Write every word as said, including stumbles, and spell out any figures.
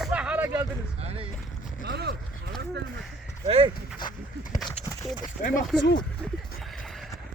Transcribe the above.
Ne hale geldiniz? Hey. Hey, mach zu.